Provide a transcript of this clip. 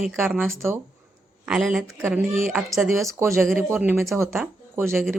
कारणास्तव आल्या नाहीत, कारण ही आजचा दिवस कोजागिरी पौर्णिमेचा होता. कोजागिरी.